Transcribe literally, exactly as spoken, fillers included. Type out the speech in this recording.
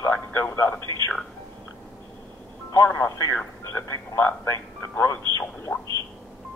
I can go without a t-shirt. Part of my fear is that people might think the growths are warts.